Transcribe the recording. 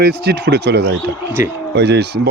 Street ফুডে চলে যায় এটা। জি। ওই যে।